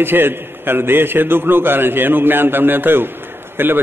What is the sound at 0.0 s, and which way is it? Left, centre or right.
A man's voice, right.